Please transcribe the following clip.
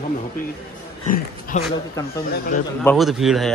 हम लोग कंफर्म बहुत भीड़ है।